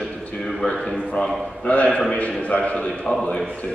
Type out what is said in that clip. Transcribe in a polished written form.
Shipped it to, where it came from. None of that information is actually public to